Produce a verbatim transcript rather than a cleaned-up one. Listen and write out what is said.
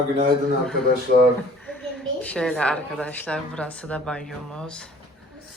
Günaydın arkadaşlar. Şöyle arkadaşlar, burası da banyomuz.